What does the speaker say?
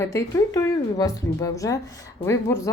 І той, і той вас любить. Вже вибор за.